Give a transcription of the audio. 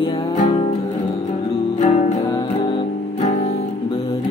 Yang terluka.